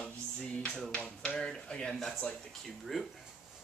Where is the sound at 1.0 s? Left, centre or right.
Left.